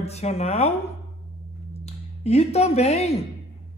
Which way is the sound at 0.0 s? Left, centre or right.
Left.